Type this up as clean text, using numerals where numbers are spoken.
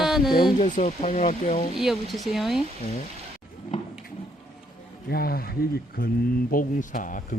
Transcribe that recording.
대웅전에서 파면할게요. 이어 붙이세요. 네. 야, 여기 건봉사.